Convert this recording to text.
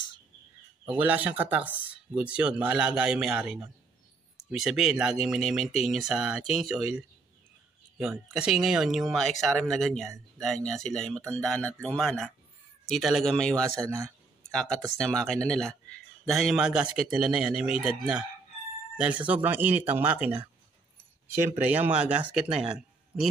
Pag wala siyang katas, goods yun. Maalaga yung may-ari nun. Ibig sabihin, laging minimaintain yun sa change oil. Yun. Kasi ngayon, yung mga XRM na ganyan, dahil nga sila ay matanda na at luma na, di talaga maiwasan na kakatas na makina nila dahil yung mga gasket nila na yan ay may edad na. Dahil sa sobrang init ng makina, syempre, yung mga gasket na yan,